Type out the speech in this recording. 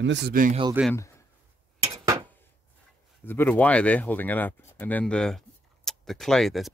And this is being held in. There's a bit of wire there holding it up, and then the clay that's